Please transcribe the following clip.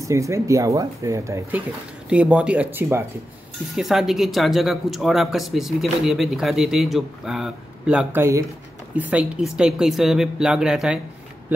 इसमें दिया हुआ रहता है, ठीक है। तो ये बहुत ही अच्छी बात है। इसके साथ देखिए चार्जर का कुछ और आपका स्पेसिफिकेशन यहाँ पे दिखा देते हैं। जो प्लग का ये इस टाइप का इस तरह पे प्लग रहता है।